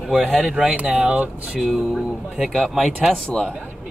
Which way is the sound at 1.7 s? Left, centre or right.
Centre.